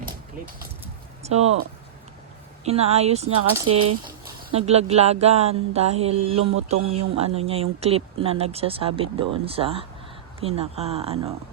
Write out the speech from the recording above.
Clip. So, inaayos niya kasi naglaglagan dahil lumutong yung ano niya, yung clip na nagsasabit doon sa pinaka ano.